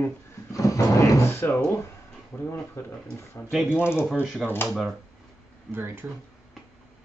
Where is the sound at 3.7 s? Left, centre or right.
Left.